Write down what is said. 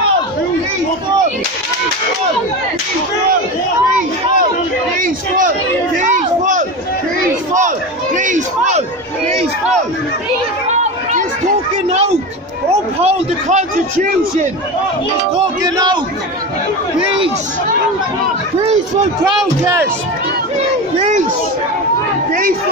Peaceful! Peaceful! Peaceful! Peaceful! Peaceful! Peaceful! Peaceful! Just talking out! Uphold the Constitution! Just talking out! Peace! Peaceful protest! Peace! Peaceful!